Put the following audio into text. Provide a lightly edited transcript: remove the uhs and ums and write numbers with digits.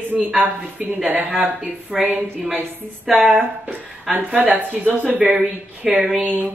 Me have the feeling that I have a friend in my sister, and the fact that she's also very caring.